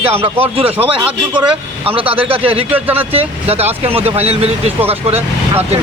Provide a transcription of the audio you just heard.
আমরা কর জুড়ে সবাই হাত জোর করে আমরা তাদের কাছে রিকোয়েস্ট জানাচ্ছি যাতে আজকের মধ্যে final merit list প্রকাশ করে তার জন্য।